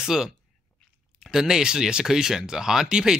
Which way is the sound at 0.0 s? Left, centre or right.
Centre.